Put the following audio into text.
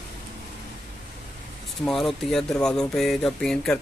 इस्तेमाल होती है दरवाज़ों पे जब पेंट करते।